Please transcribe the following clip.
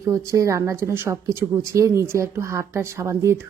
হচ্ছে রান্নার জন্য সবকিছু গুছিয়ে নিজে একটু হাতটার সাবান দিয়ে।